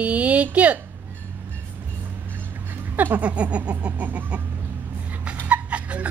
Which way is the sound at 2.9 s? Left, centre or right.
Right.